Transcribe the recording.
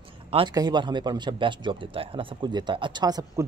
आज कई बार हमें परमेश्वर बेस्ट जॉब देता है, है ना, सब कुछ देता है, अच्छा सब कुछ।